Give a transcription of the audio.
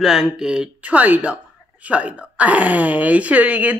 Blanket ছড়িয়ে দাও, ছড়িয়ে দাও, এই শরীরে।